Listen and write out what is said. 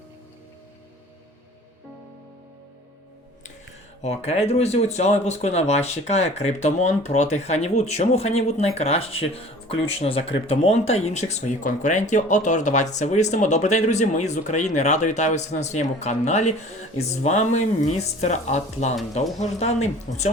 Окей, друзі, у цьому випуску на вас чекає Криптомон проти Ханівуд. Чому Ханівуд найкраще, включно за Криптомон та інших своїх конкурентів? Отож, давайте це вияснимо. Добрий день, друзі, ми з України. Радо вітаю вас на своєму каналі. І з вами містер Атлан. Довгожданий. У цьому